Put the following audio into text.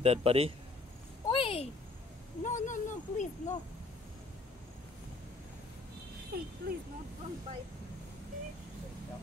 That buddy. Oi! No, no, no, please, no. Hey, please, no, don't bite.